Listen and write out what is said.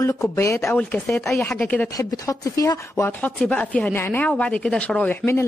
الكوبايات أو الكاسات، اي حاجة كده تحبي تحطي فيها، وهتحطي بقى فيها نعناع وبعد كده شرايح من.